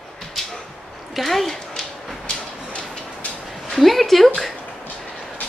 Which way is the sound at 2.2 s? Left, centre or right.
Left.